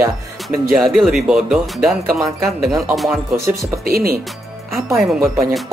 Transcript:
Menjadi lebih bodoh dan kemakan dengan omongan gosip seperti ini. Apa yang membuat banyak